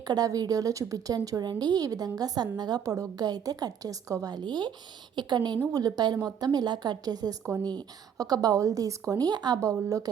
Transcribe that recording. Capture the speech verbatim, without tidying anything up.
ఇక్కడ వీడియోలో చూపించాను చూడండి, ఈ విధంగా సన్నగా పొడుగ్గా అయితే కట్ చేసుకోవాలి. ఇక్కడ నేను ఉల్లిపాయలు మొత్తం ఇలా కట్ చేసేసుకొని ఒక బౌల్ తీసుకొని ఆ బౌల్లోకి.